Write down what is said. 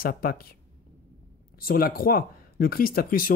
Sa Pâque. Sur la croix, le Christ a pris sur